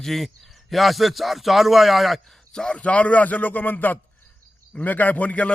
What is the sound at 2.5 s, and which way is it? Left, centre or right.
Speech, centre.